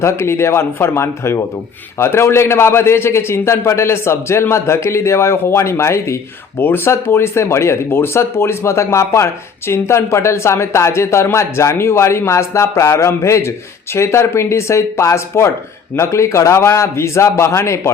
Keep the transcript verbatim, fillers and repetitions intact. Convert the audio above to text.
ધકેલી દેવાનું ફરમાન થયું હતું. અત્રે ઉલ્લેખનીય બાબત એ છે કે ચિંતન પટેલે સબજેલમાં ધકેલી દેવાયો હોવાની માહિતી બોરસદ પોલીસને મળી હતી. બોરસદ પોલીસ મથકમાં પણ ચિંતન પટેલ સામે તાજેતરમાં જ જાન્યુઆરી માસના પ્રારંભે જ છેતરપિંડી સહિત પાસપોર્ટ નકલી કઢાવવાના વિઝા બહાને પણ.